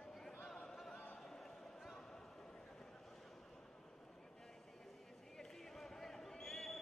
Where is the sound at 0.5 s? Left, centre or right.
Centre.